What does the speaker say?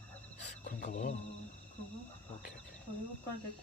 그런가 봐. 그런가? 오케이. 더 해볼까 될.